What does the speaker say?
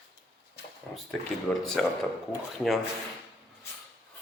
Ось такі дверцята, кухня.